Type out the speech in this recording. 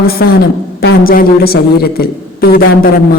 അവസാനം പാഞ്ചാലിയുടെ ശരീരത്തിൽ പീതാംബരം.